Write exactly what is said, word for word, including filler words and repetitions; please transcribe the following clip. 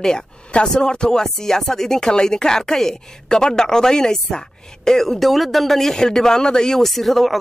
Taasina horta waa siyaasad idinka laydinka arkaye. Gabadha codaynaysa ee dowladan dhan iyo xildhibaanada iyo wasiirada u.